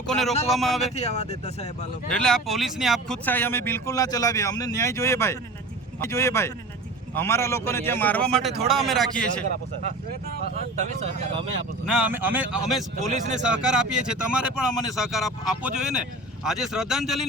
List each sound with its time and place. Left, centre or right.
0.1 s speech: centre
0.9 s speech: left
2.0 s speech: centre
10.5 s speech: right
11.9 s speech: centre
13.0 s speech: right
13.3 s speech: centre